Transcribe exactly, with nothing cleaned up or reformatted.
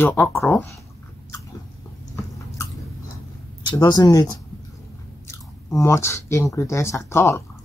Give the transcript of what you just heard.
Your okra, it doesn't need much ingredients at all.